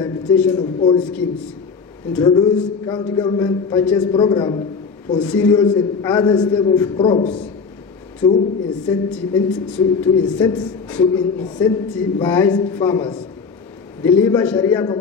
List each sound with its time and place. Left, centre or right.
0.0 s a sound: centre
0.6 s a man's voice: centre
0.9 s a man's voice: centre
8.9 s a man's voice: centre
14.2 s a man's voice: centre